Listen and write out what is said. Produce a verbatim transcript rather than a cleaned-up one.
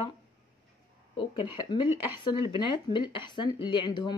وكنح... من الأحسن البنات، من الأحسن اللي عندهم.